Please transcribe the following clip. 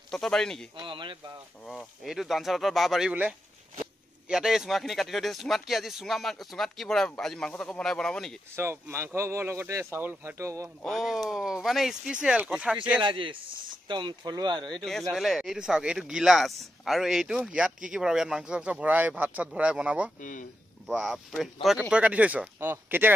তহঁতৰ বাৰী নেকি? অ, আমাৰ বা। অ, এইটো ডান্সাৰ বা বাৰী বোলে। ইয়াতে এই চুঙাখিনি কাটি থৈ দিছে। চুঙাত কি আজি, চুঙাত কি ভৰাই আজি মাংস চাংস বনাব নেকি? চব মাংস হ'ব, লগতে চাউল ভাতো হ'ব। অ, মানে স্পেচিয়েল কথা। স্পেচিয়েল আজি একদম থলুৱা আৰু এইটো গিলাচ। বেলেগ। এইটো চাওক, এইটো গিলাচ আৰু এইটো ইয়াত কি কি ভৰাব? ইয়াত মাংস চাংস ভৰাই, ভাত চাত ভৰাই বনাব। বাপৰে, তই কাটি থৈছ? অ। কেতিয়া?